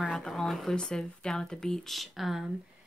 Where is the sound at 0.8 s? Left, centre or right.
Centre.